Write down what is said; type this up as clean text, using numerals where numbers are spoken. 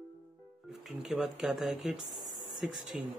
15 के बाद क्या आता है किड्स? 16.